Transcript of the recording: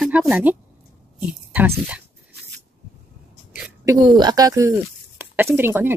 한 화분 안에 담았습니다. 그리고 아까 그 말씀드린 거는.